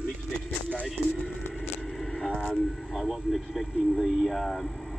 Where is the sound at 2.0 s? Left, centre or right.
Centre.